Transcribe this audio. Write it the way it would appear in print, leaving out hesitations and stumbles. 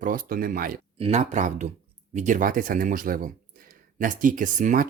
Просто немає. Направду, відірватися неможливо. Настільки смачно.